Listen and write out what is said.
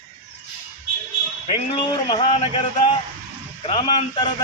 ಬೆಂಗಳೂರು ಮಹಾನಗರದ ಗ್ರಾಮಾಂತರದ.